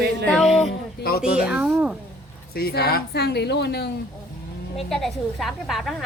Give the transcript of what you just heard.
เต่า เต่าตัวหนึ่ง ตีเอา สี่ขา สร้างได้โลนึง ไม่จะได้ถือ30 บาทนะ